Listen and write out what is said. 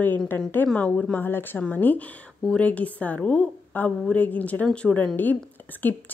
ఏంటంటే మా ఊరు మహాలక్ష్మమ్మని ఊరేగిస్తారు. ఆ ఊరేగించడం చూడండి, స్కిప్.